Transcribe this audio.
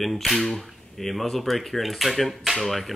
Into a muzzle brake here in a second so I can